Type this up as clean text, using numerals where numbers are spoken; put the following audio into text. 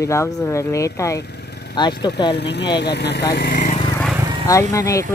Vlog ज़रा late आए, आज तो कल नहीं आएगा ना कल। आज मैंने एक।